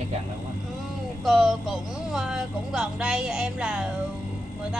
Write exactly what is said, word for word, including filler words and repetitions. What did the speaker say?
Gần đâu quá. Ừ, cũng cũng gần đây em là người ta.